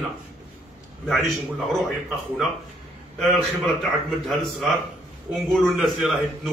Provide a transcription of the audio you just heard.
معليش نقول له روح يبقى خونا، الخبرة تاعك مدها للصغار، ونقولوا للناس اللي راهي.